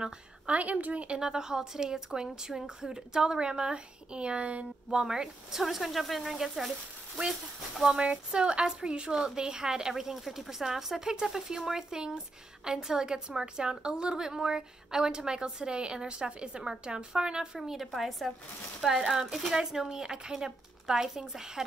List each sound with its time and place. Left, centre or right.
0.5 s a woman's voice: right
1.0 s a woman's voice: right
4.9 s a woman's voice: centre
5.6 s a woman's voice: centre
8.0 s a woman's voice: right
17.6 s a woman's voice: centre